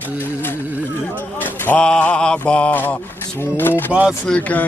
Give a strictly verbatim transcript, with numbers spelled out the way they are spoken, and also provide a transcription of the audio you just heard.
Baba subasike.